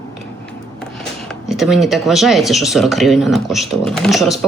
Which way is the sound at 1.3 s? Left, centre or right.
Centre.